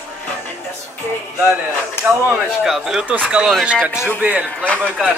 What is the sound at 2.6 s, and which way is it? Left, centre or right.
Speech, centre.